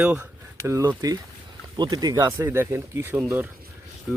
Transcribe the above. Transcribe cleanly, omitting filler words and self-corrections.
লতি প্রতিটি গাছেই দেখেন কি সুন্দর।